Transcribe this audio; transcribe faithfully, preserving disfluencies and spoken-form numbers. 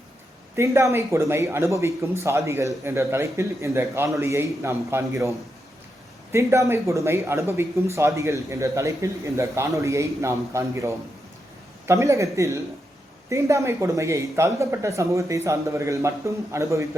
தீண்டாமை கொடுமை அனுபவிக்கும் சாதிகள் என்ற தலைப்பில் இந்த காணொளியை நாம் காண்கிறோம். தீண்டாமை கொடுமை அனுபவிக்கும் சாதிகள் என்ற தலைப்பில் இந்த காணொளியை நாம் காண்கிறோம். தமிழகத்தில் தீண்டாமை கொடுமையை தாழ்த்தப்பட்ட சமூகத்தை சார்ந்தவர்கள் மட்டும் அனுபவிப்ப.